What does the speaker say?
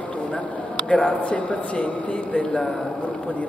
Fortuna grazie ai pazienti del gruppo di